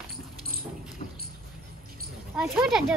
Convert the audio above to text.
छोटा।